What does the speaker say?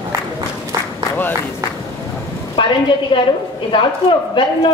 Paranjyoti garu is also well known.